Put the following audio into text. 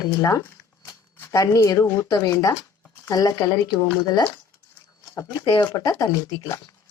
தண்ணி எதுவும் ஊற்ற வேண்டாம். நல்லா கிளறிக்குவோம் முதல்ல. அப்புறம் தேவைப்பட்டால் தண்ணி ஊற்றிக்கலாம்.